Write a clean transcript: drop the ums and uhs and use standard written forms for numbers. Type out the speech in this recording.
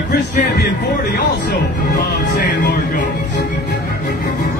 Chris Champion 40, also of San Marcos.